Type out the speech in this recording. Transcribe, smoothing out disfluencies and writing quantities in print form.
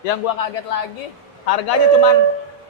Yang gua kaget lagi, harganya cuman